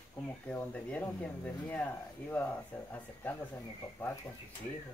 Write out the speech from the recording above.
Como que donde vieron que venía, iba acercándose a mi papá con sus hijos.